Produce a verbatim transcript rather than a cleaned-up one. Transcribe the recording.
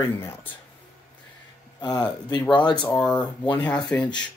Mount. Uh, the rods are one half inch.